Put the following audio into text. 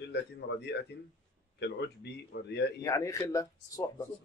خلة رديئة كالعجب والرياء. يعني إيه خلة؟ صحبة.